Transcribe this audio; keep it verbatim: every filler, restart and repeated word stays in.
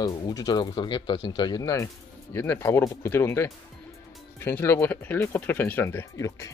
우주저격성했다. 진짜 옛날 옛날 바보로봇 그대로인데 변신로봇 헬리콥터로 변신한대. 이렇게.